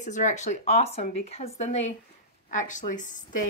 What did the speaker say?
Are actually awesome because then they actually stay.